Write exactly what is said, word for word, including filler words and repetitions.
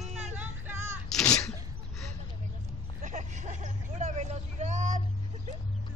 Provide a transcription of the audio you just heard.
Pura velocidad.